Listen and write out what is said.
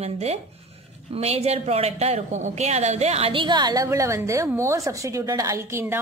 வந்து மேஜர் ப்ராடக்டாக இருக்கும். ஓகே, அதாவது அதிக அளவில் வந்து மோர் சப்ஸ்டிடியூட்டட் அல்கீன் தான்.